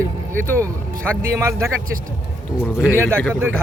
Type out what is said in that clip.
এ তো শাক দিয়ে মাছ ঢাকার চেষ্টা। জুনিয়র ডাক্তারদের।